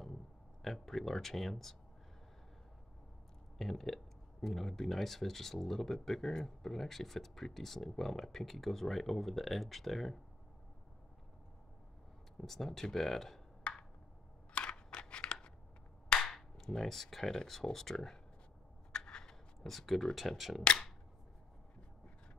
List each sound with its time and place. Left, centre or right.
0.6 s speech: centre
3.5 s speech: centre
12.4 s speech: centre
13.7 s a sound: left
14.5 s scissors: centre
16.1 s speech: centre
18.9 s a sound: centre
19.6 s speech: centre